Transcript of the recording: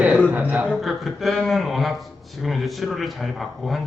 그러니까 그때는 워낙 지금 이제 치료를 잘 받고.